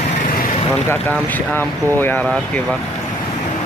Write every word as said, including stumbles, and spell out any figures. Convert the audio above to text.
उनका काम शाम को या रात के वक्त।